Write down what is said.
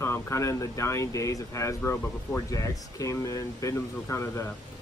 Kind of in the dying days of Hasbro, but before Jakks came in, Bend-Ems were kind of the